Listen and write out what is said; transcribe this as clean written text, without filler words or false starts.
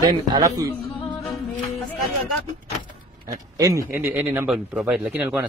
Then alafu Askari wangapi? Any number will provide, lakini alikuwa.